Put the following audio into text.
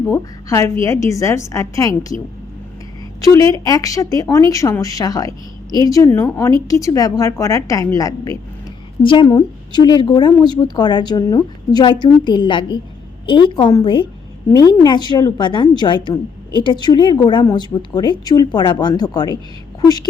Harvia deserves a thank you. চুলের একসাথে অনেক সমস্যা হয়, এর জন্য অনেক কিছু ব্যবহার করার টাইম লাগবে। যেমন চুলের গোড়া মজবুত করার জন্য জয়তুন তেল লাগে। এই কম্বোয়ে মেইন ন্যাচারাল উপাদান জয়তুন। এটা চুলের গোড়া মজবুত করে চুল পড়া বন্ধ করে, খুশকি।